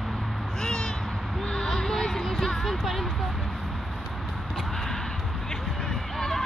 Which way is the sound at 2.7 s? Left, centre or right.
Centre.